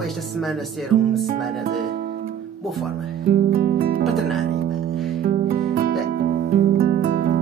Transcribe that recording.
Esta semana ser uma semana de boa forma para treinar.